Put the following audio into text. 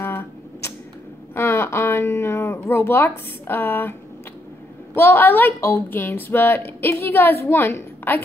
Roblox. Well, I like old games, but if you guys want, I